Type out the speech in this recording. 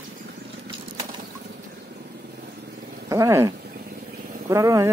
Apa? Kurang rumahnya.